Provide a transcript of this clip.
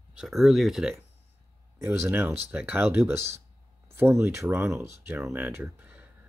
So earlier today, it was announced that Kyle Dubas, formerly Toronto's general manager,